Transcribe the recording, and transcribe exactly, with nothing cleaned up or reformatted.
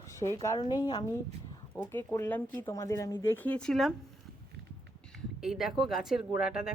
সেই কারণেই আমি ওকে করলাম কি, তোমাদের আমি দেখিয়েছিলাম। এই দেখো গাছের গোড়াটা দেখো।